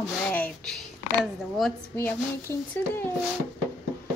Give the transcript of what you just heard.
Bread. That's what we are making today.